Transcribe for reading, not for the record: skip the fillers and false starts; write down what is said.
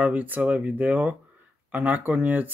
Celé video a nakoniec.